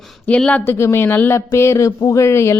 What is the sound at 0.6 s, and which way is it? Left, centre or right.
Speech, left.